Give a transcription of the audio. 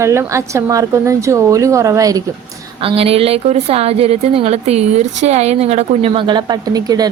അച്ഛന്മാർക്കൊന്നും ജോലി കുറവായിരിക്കും. അങ്ങനെയുള്ളൊക്കെ ഒരു സാഹചര്യത്തിൽ നിങ്ങൾ തീർച്ചയായും നിങ്ങളുടെ കുഞ്ഞുമക്കളെ പട്ടിണിക്കിടരുത്.